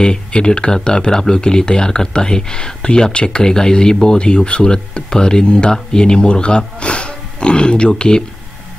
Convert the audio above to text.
Edit करता है, फिर आप लोगों के लिए तैयार करता है। तो ये आप चेक करेगा, ये बहुत ही खूबसूरत परिंदा यानी मुर्गा जो कि।